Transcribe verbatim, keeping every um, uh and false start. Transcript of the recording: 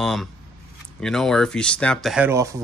Um, you know, or if you snap the head off of